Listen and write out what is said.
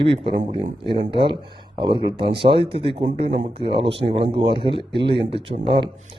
பெற முடியும். ஏனென்றால் அவர்கள் தான் சாதித்ததை கொண்டு நமக்கு ஆலோசனை வழங்குவார்கள். இல்லை என்று சொன்னால்